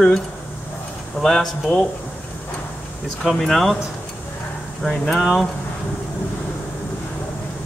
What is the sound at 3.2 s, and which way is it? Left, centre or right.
Speech, centre.